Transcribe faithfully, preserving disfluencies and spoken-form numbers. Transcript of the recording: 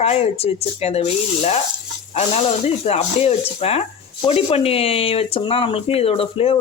காய வச்சு வச்சுருக்கேன் இந்த வெயிலில். அதனால் வந்து இப்போ அப்படியே வச்சுப்பேன். பொடி பண்ணி வச்சோம்னா நம்மளுக்கு இதோட ஃப்ளேவர்.